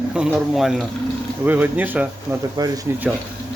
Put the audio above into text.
Нормально. Вигодніше на теперішній час.